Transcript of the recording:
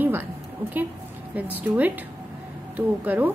1. Okay, let's do it. तो करो।